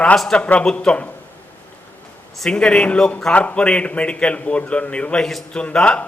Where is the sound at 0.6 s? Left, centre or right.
Centre.